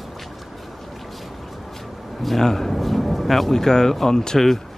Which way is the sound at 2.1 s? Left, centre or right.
Centre.